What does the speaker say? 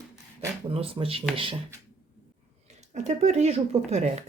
Так воно смачніше. А тепер ріжу поперек.